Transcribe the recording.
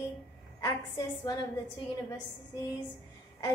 Access one of the two universities.